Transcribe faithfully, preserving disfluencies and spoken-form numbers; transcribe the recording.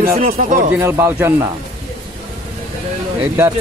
Original voucher না এই।